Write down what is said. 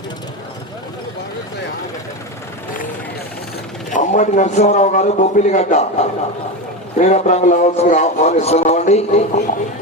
అంబటి నరసింహారావు గారు బొబ్బిలిగడ్డ క్రీడా ప్రాంగణంలో రావాల్సిందిగా ఆహ్వానిస్తున్నామండి.